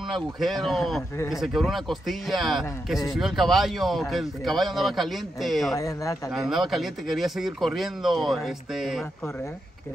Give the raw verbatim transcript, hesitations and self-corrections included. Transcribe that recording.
Un agujero, que se quebró una costilla, que se subió el caballo, que el caballo andaba caliente. El caballo andaba caliente. Andaba caliente, quería seguir corriendo. Este. Más correr.